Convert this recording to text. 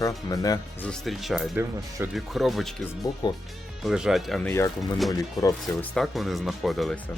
Мене зустрічає. Дивно, що дві коробочки збоку лежать, а не як в минулій коробці. Ось так вони знаходилися.